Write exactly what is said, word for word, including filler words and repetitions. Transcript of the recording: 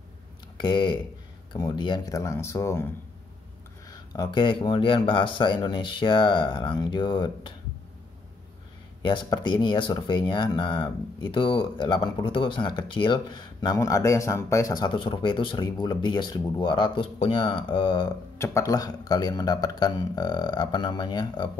Oke, kemudian kita langsung. Oke, kemudian bahasa Indonesia, lanjut. Ya, seperti ini ya surveinya. Nah, itu delapan puluh itu sangat kecil, namun ada yang sampai salah satu survei itu seribu lebih ya, seribu dua ratus. Pokoknya eh, cepatlah kalian mendapatkan eh, apa namanya eh,